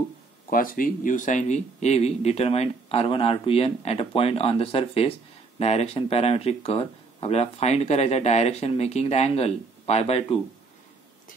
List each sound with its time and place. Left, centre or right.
0.5 s speech: left